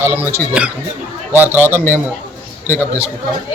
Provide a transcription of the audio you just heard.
కాలం నుంచి జరుగుతుంది. వారి తర్వాత మేము టేకప్ చేసుకుంటున్నాము.